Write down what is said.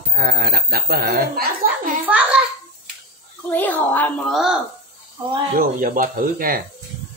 À, đập đập đó hả? Phát á. Con nghĩ họ mà. Vô giờ ba thử nha.